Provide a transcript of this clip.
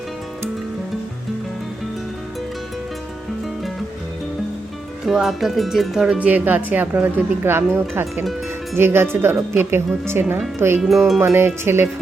তো আপনাদের যে ধরো যে গাছে, আপনারা যদি গ্রামেও থাকেন, যে গাছে ধরো পেঁপে হচ্ছে না, তো এগুলো মানে ছেলে।